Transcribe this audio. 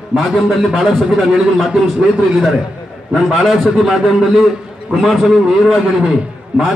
ಮಾಧ್ಯಮದಲ್ಲಿ ಬಹಳಷ್ಟು ಸತಿ ನಾನು ಹೇಳಿದ್ದೀನಿ, ಮಾಧ್ಯಮ ಸ್ನೇಹಿತರು ಇಲ್ಲಿದ್ದಾರೆ. ನಾನು ಬಹಳಷ್ಟು ಸತಿ ಮಾಧ್ಯಮದಲ್ಲಿ ಕುಮಾರಸ್ವಾಮಿ ನೇರವಾಗಿ ಹೇಳಿದ್ದೀನಿ.